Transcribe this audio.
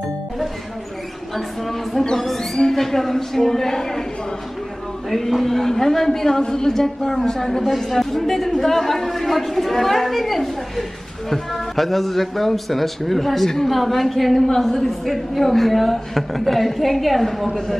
Aslanımızın kapısını takalım şimdi. Ay, hemen beni hazırlayacaklarmış arkadaşlar. Durun dedim, daha vakitim var benim. Hadi hazırlayacaklarmış sen aşkım, yürü. Dur aşkım, daha ben kendimi hazır hissetmiyorum ya. Bir de erken geldim o kadar.